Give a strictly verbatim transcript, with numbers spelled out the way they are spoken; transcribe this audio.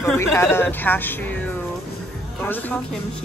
But we had a cashew, what was it called? Kimchi.